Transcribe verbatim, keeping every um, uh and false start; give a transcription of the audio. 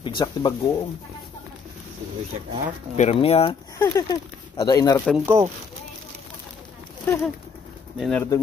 Pigsak ti bagoong. Siguro siya ka. Pirmi ah. Ada inartem ko. Inartem.